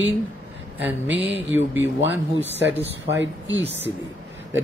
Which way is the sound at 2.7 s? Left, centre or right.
Centre.